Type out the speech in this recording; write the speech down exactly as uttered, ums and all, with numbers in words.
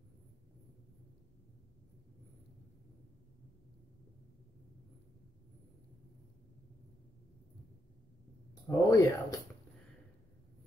Oh yeah.